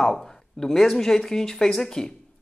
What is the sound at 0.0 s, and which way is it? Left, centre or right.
A man's voice, centre.